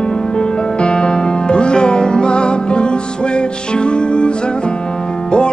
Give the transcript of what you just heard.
Put on my blue suede shoes and